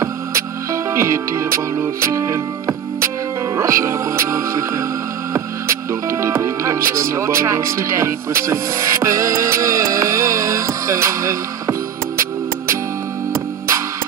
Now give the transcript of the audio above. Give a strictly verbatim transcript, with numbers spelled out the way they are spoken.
Haiti a ball out for help. Russia a ball out for help. Down to the big London a ball out for help. We sing, hey, hey, hey.